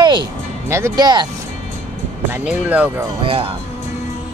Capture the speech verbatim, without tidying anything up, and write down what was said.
Hey, another death. My new logo, yeah.